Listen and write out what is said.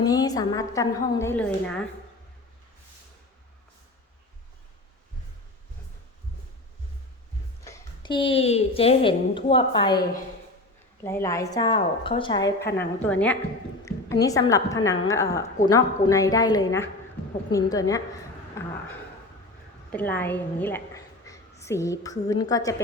นี้สามารถกั้นห้องได้เลยนะ ที่เจ๊เห็นทั่วไป หลายๆเจ้าเขาใช้ผนังตัวเนี้ย อันนี้สำหรับผนังกูนอกกูในได้เลยนะ6 มิลตัวเนี้ย เป็นลายอย่างนี้แหละ สีพื้นก็จะเป็น